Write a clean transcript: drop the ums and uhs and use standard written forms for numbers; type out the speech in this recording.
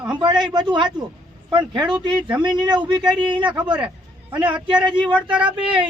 સંભાળે એ બધું સાચું, પણ ખેડૂત ઈ જમીનને ઊભી કરી એને ખબર હે. અને અત્યારે જે વળતર આપે.